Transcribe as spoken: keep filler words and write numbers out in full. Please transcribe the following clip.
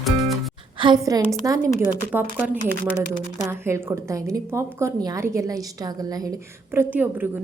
Hi friends, ನಾನು ನಿಮ್ಗೆ ಇವತ್ತು ಪಾಪ್ಕಾರ್ನ್ ಹೇಗೆ ಮಾಡೋದು ಅಂತ ಹೇಳ್ಕೊಡ್ತಾ ಇದ್ದೀನಿ. ಪಾಪ್ಕಾರ್ನ್ ಯಾರಿಗೆಲ್ಲ ಇಷ್ಟ ಆಗಲ್ಲ ಹೇಳಿ? ಪ್ರತಿಯೊಬ್ಬರಿಗೂ.